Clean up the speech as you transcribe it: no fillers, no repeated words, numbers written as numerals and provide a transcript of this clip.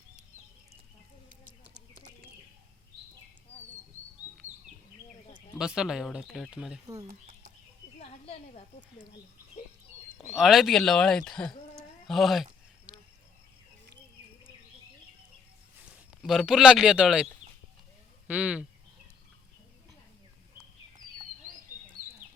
बसला एवढ्या प्लेटमध्ये. अळ्यात गेलो, अळ्यात. होय, भरपूर लागली आता अळ्यात.